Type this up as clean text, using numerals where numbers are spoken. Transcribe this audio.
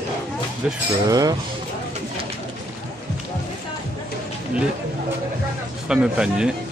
Des fleurs. Les fameux paniers.